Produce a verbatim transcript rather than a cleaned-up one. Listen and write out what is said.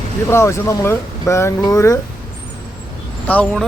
ഈ പ്രാവശ്യം നമ്മൾ ബാംഗ്ലൂർ ടൗണ്.